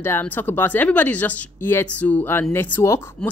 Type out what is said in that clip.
talk about it. Everybody's just here to network.